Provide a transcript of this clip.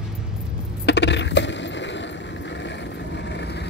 (no speech)